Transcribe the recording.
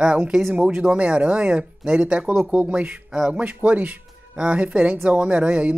Um case mold do Homem-Aranha, né? Ele até colocou algumas cores referentes ao Homem-Aranha aí.